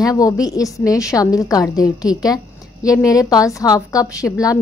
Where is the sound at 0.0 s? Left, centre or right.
Centre.